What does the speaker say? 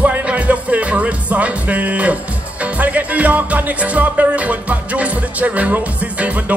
Wine while your favorite song play. I get the organic strawberry punch back juice for the cherry roses, even though.